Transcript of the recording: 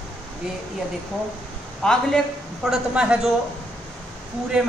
ये देखो, आगले पड़त में है जो पूरे।